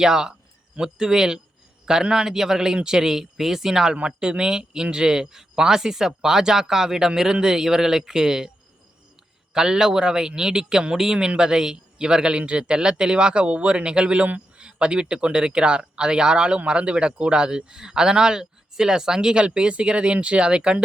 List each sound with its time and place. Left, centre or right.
0.0 s speech: centre
9.5 s speech: centre